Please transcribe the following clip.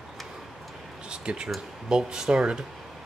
Just get your bolt started.